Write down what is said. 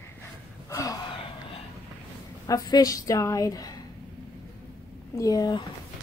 My fish died. Yeah.